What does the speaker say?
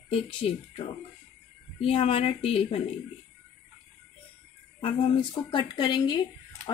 एक shape draw, ये हमारा टेल बनेगी। अब हम इसको कट करेंगे।